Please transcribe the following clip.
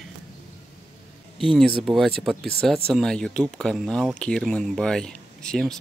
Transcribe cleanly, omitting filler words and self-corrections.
И не забывайте подписаться на YouTube канал Кирманбай. Всем